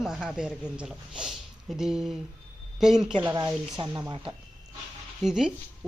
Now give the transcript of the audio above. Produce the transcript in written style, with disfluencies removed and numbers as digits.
మహాబీర గింజలు. ఇది pain killer oils అన్నమాట. ఇది.